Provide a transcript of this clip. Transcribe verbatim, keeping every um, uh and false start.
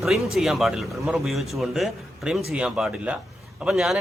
Trim ചെയ്യാൻ പാടില്ല, trimmer ഉപയോഗിച്ചുകൊണ്ട് ട്രിം ചെയ്യാൻ പാടില്ല. അപ്പം ഞാൻ.